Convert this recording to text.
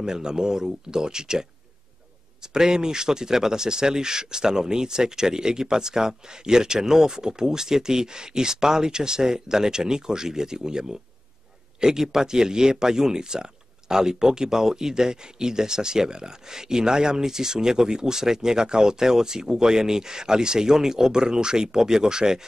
Na moru doći će. Spremi što ti treba da se seliš, stanovnice, kćeri Egipatska, jer će Nof opustjeti i spalit će se da neće niko živjeti u njemu. Egipat je lijepa junica, ali pogibao ide, ide sa sjevera. I najamnici su njegovi usred njega kao teoci ugojeni, ali se i oni obrnuše i pobjegoše.